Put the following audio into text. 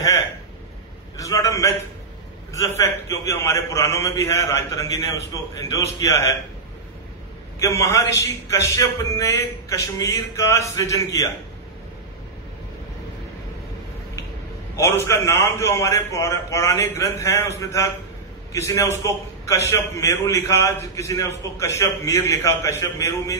है, it is not a myth, it is a fact, क्योंकि हमारे पुराणों में भी है, राजतरंगी ने उसको एंडोर्स किया है कि महर्षि कश्यप ने कश्मीर का सृजन किया और उसका नाम जो हमारे पौराणिक ग्रंथ हैं उसमें था, किसी ने उसको कश्यप मेरू लिखा, किसी ने उसको कश्यप मीर लिखा। कश्यप मेरू मीन।